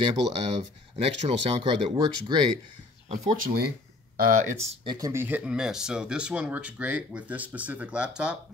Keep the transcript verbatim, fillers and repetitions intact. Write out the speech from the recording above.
Example of an external sound card that works great. Unfortunately, uh, it's it can be hit and miss. So this one works great with this specific laptop.